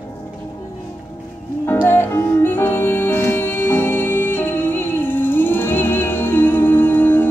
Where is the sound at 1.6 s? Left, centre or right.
Left.